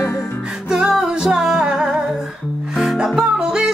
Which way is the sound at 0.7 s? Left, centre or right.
Centre.